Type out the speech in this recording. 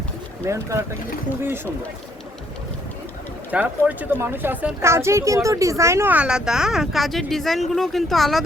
Maroon কালারটা কিন্তু খুবই সুন্দর। যারা পরিচিত মানুষ আছেন, কাজের কিন্তু ডিজাইনও আলাদা, কাজের ডিজাইনগুলো কিন্তু আলাদা।